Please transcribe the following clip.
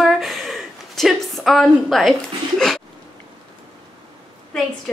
Tips on life. Thanks,